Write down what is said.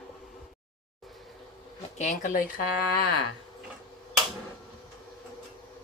มาแกงกันเลยค่ะ